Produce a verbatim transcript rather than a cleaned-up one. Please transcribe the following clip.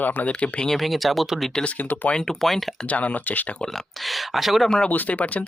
আপনাদেরকে ভেঙে ভেঙে যাবতীয় ডিটেলস কিন্তু point two point জানানোর চেষ্টা করলাম। আশা করি আপনারা বুঝতেই পারছেন।